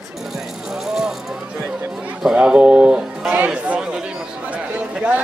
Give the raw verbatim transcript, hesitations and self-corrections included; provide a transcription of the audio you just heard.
Bravo.